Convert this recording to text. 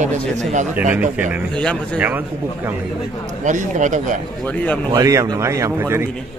ꯆꯦꯟꯅꯅꯤ, ꯆꯦꯟꯅꯅꯤ꯫ ꯌꯥꯝ ꯐꯖꯩ꯫ ꯌꯥꯝ ꯀꯨꯀꯨꯞ ꯌꯥꯝ ꯍꯩ꯫ ꯋꯥꯔꯤ ꯀꯃꯥꯏꯅ ꯇꯧꯒꯦ? ꯋꯥꯔꯤ ꯌꯥꯝ ꯅꯨꯡꯉꯥꯏ, ꯋꯥꯔꯤ ꯌꯥꯝ ꯅꯨꯡꯉꯥꯏ, ꯌꯥꯝ ꯐꯖꯔꯤ꯫